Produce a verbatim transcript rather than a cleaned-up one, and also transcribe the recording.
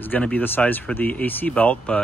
Is gonna be the size for the A C belt, but